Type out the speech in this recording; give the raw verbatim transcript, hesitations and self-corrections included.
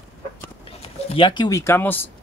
Ya que ubicamos